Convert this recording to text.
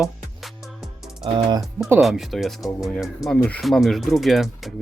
Bo podoba mi się to Jesko ogólnie. Mam już drugie, tak.